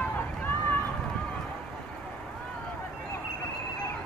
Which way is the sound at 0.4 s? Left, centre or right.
Left.